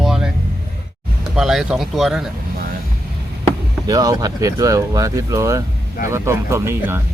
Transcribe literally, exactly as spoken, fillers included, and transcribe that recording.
เลย ปลาไหลสองตัวนั่นแหละ มา เดี๋ยวเอาผัดเผ็ดด้วยวันอาทิตย์เลยแล้วก็ต้มต้มนี่อีกหน่อย